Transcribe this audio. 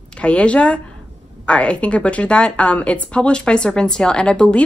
Calleja. I think I butchered that. It's published by Serpent's Tail, and I believe